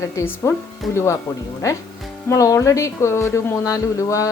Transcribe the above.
1/2 teaspoon ഉലുവാപ്പൊടിയും കൂടെ. നമ്മൾ already ഒരു 3-4 ഉലുവ